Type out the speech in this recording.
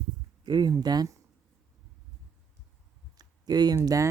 Göyümdən.